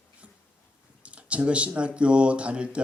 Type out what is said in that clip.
제가 신학교 다닐 때.